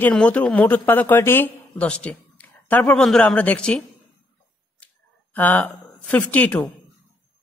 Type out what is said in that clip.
মোট উৎপাদক কয়টি? 10টি। তারপর বন্ধুরা আমরা দেখছি 52।